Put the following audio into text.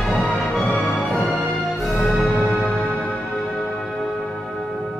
(no speech)